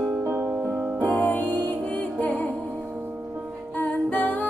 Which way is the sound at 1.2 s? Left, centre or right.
Left.